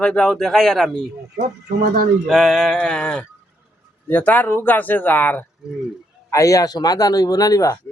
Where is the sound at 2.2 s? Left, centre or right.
Centre.